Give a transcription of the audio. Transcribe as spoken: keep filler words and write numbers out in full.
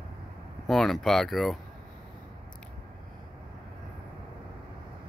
Morning, Paco.